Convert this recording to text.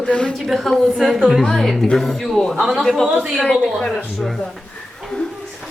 Оно тебя холодное обнимает, и все. А воно холодне і вологе. Хорошо, да.